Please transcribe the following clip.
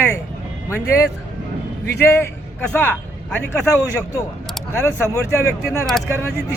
आहे. म्हणजेच विजय कसा आणि कसा होऊ शकतो, कारण समोरच्या व्यक्तींना राजकारणाची दिशा.